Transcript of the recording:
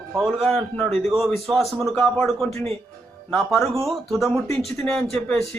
పౌలు గారు అంటున్నాడు, ఇదిగో విశ్వాసమును కాపాడుకుంటుని, నా పరుగు తుదముట్టించి తినే అని చెప్పేసి.